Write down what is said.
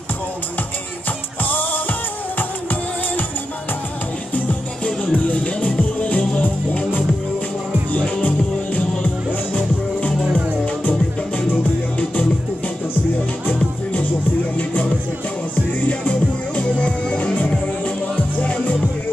Golden age. All I ever needed in my life. Todavía ya no puedo más, ya no puedo más, ya no puedo más, ya no puedo más. Con esta melodía, tu color, tu fantasía, con tu filosofía, mi cabeza está vacía. Ya no puedo más, ya no puedo.